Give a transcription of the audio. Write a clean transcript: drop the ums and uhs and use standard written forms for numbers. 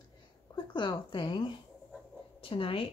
Quick little thing tonight.